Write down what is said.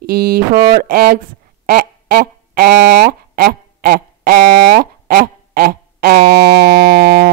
E for eggs, A, A, A, A, A, A, A, A, A.